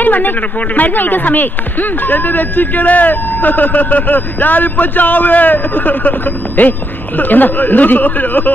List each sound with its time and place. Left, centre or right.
0.0 s a man's voice: left